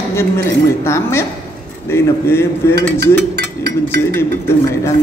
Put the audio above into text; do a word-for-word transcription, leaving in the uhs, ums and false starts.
Nhân với lại mười tám mét. Đây là phía, phía bên dưới, phía bên dưới đây bức tường này đang.